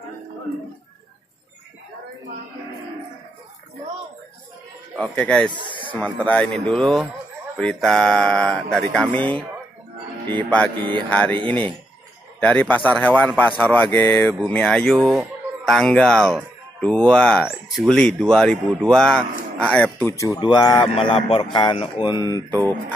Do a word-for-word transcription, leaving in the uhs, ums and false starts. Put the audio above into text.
Oke guys, sementara ini dulu berita dari kami di pagi hari ini. Dari Pasar Hewan Pasar Wage Bumiayu, tanggal dua Juli dua ribu dua, A F tujuh puluh dua melaporkan untuk.